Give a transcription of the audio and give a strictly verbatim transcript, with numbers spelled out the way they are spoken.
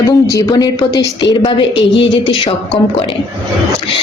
এবং জীবনের পথে স্থিরভাবে এগিয়ে যেতে সক্ষম করে।